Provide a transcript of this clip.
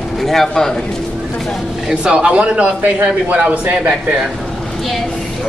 And have fun. And so I want to know if they heard me what I was saying back there. Yes.